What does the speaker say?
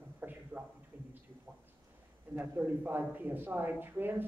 Pressure drop between these 2 points. And that 35 psi